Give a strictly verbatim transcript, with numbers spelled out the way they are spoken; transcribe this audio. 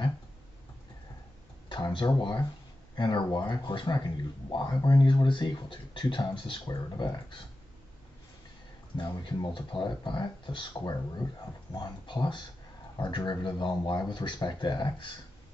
Times our y, and our y, of course, we're not gonna use y, we're gonna use what it's equal to, two times the square root of x. Now we can multiply it by the square root of one plus our derivative on y with respect to x.